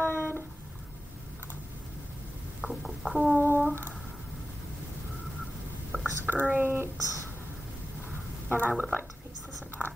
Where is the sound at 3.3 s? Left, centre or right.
Left.